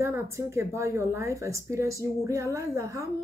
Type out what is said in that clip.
Down and think about your life experience, you will realize that how